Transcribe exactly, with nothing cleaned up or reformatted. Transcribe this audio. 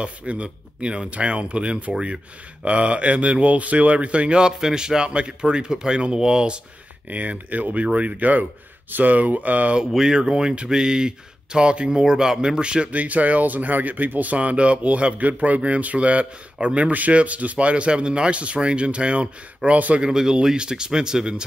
In the, you know, in town put in for you. Uh, and then we'll seal everything up, finish it out, make it pretty, put paint on the walls, and it will be ready to go. So uh, we are going to be talking more about membership details and how to get people signed up. We'll have good programs for that. Our memberships, despite us having the nicest range in town, are also gonna be the least expensive in town.